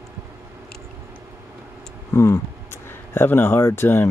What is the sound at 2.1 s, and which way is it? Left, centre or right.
Speech, left.